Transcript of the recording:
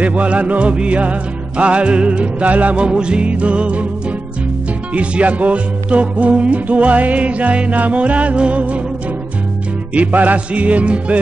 Llevó a la novia al tálamo mullido y se acostó junto a ella enamorado, y para siempre.